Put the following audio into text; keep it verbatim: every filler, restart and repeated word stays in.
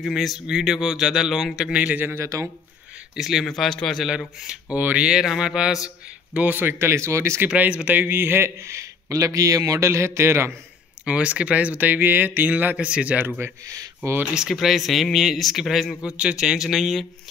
क्योंकि मैं इस वीडियो को ज़्यादा लॉन्ग तक नहीं ले जाना चाहता हूँ, इसलिए मैं फास्ट फास्ट चला रहा हूँ। और ये रहा हमारे पास दो सौ इकतालीस और इसकी प्राइस बताई हुई है, मतलब कि ये मॉडल है तेरह और इसकी प्राइस बताई हुई है तीन लाख अस्सी हज़ार रुपये। और इसकी प्राइस सेम ही है, इसकी प्राइस में कुछ चेंज नहीं है।